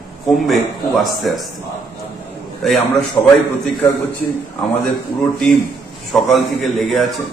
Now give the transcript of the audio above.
কমবে খুব আস্তে আস্তে। তাই আমরা সবাই প্রতীক্ষা করছি, আমাদের পুরো টিম সকাল থেকে লেগে আছে।